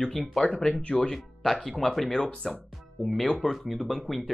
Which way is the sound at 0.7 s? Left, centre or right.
Left.